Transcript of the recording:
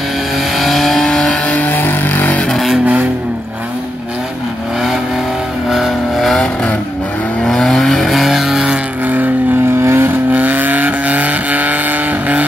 (no speech)